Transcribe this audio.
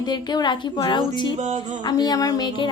মেয়েদেরকেও রাখি পরা উচিত। আমি আমার মেয়েকে।